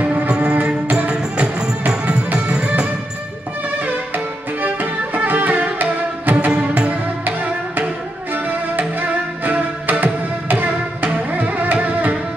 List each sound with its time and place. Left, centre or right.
0.0 s music: right
3.8 s music: right
6.5 s music: right
7.2 s music: right